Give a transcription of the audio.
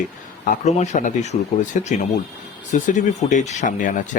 আক্রমণ শানাতে শুরু করেছে তৃণমূল। সিসিটিভি ফুটেজ সামনে আনার।